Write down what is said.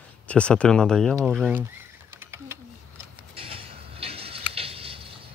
Тебе, смотрю, надоело уже.